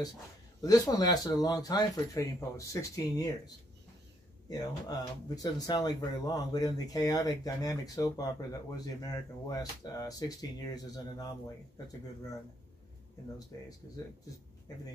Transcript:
Well, this one lasted a long time for a trading post, 16 years. You know, which doesn't sound like very long, but in the chaotic, dynamic soap opera that was the American West, 16 years is an anomaly. That's a good run in those days because it just everything.